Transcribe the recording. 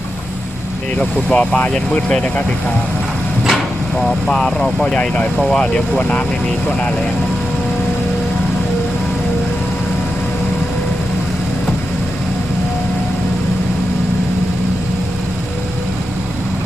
นี่เราขุดบ่อปลายันมืดเลยนะครับพี่ครับ บ่อปลาเราก็ใหญ่หน่อยเพราะว่าเดี๋ยวกลัวน้ำไม่มีช่วงหน้าแล้ง